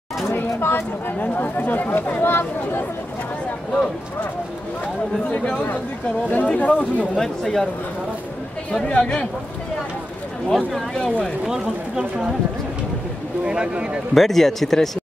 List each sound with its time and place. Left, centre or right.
0.3 s speech: left
1.3 s speech: left
5.2 s speech: left
7.2 s speech: centre
8.8 s speech: left
10.5 s speech: centre
11.4 s speech: centre
13.5 s speech: centre
14.1 s speech: centre